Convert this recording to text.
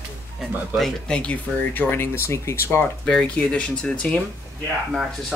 And My pleasure. Thank you for joining the Sneak Peek squad. Very key addition to the team. Yeah. Max is